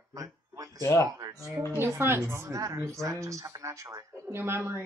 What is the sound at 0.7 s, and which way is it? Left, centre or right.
Speech, left.